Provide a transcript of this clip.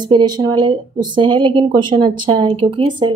Respiration वाले उससे है, लेकिन क्वेश्चन अच्छा है क्योंकि सेल।